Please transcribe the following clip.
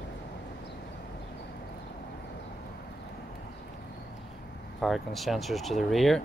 Parking sensors to the rear.